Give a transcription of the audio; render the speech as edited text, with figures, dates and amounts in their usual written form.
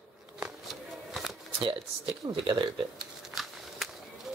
Yeah, it's sticking together a bit.